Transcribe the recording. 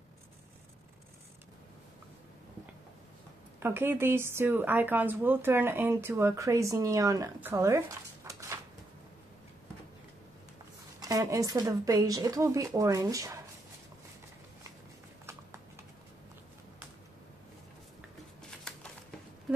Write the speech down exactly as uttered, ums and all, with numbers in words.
Okay, these two icons will turn into a crazy neon color. And instead of beige, it will be orange.